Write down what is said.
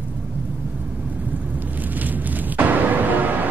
(no speech)